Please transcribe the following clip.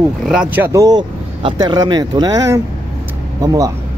Radiador, aterramento, né? Vamos lá.